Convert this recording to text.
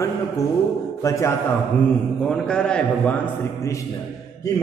अन्न को पचाता हूँ। कौन कह रहा है? भगवान श्री कृष्ण। कि।